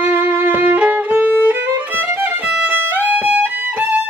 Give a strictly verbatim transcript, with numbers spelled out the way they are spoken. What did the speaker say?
(no speech)